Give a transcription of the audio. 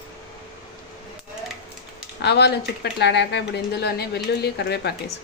ఆవాలు చిట్పట్లాడాక ఇప్పుడు ఇందులోనే వెల్లుల్లి, కరివేపాకు వేసుకుందాం.